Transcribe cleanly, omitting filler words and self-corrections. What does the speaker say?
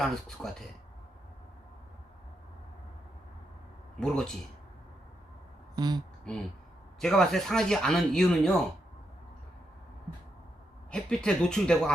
않았을 것 같아? 모르겠지. 응. 응. 제가 봤을 때 상하지 않은 이유는요. 햇빛에 노출되고.